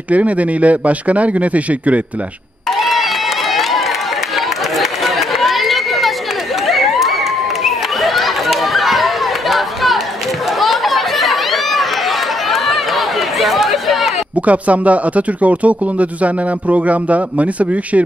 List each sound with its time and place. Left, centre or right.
0.1 s speech: right
2.7 s run: centre
6.6 s crowd: centre
10.6 s run: centre
14.3 s speech: right